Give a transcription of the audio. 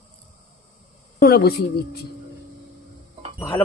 উনুনে বসিয়ে দিচ্ছি। ভালো।